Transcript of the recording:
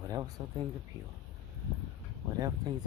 Whatever so things are pure, whatever things.